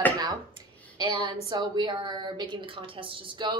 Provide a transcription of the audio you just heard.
Now. And so we are making the contest just go.